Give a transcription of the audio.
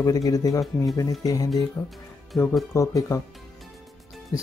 ගෙඩි දෙකක්, මී පැණි තේ හැඳි එකක්, යෝගට් කෝප්ප එකක්.